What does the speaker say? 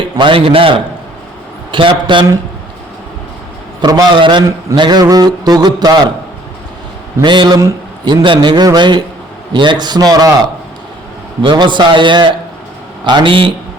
வழங்கினார். கேப்டன் பிரபாகரன் நிகழ்வு தொகுத்தார். மேலும் இந்த நிகழ்வை எக்ஸ்னோரா விவசாய அணி.